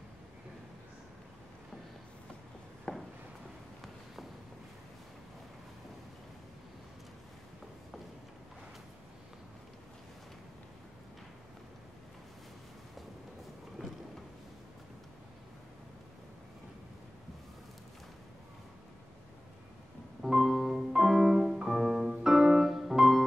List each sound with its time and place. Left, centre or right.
2.9 s a sound: centre
13.8 s vehicle: centre
20.2 s music: centre